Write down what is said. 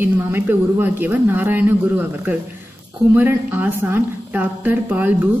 என்னும் அமைப்பை உருவாக்கியவர் நாராயணகுரு அவர்கள். குமரன் ஆசான், டாக்டர் பால்பு.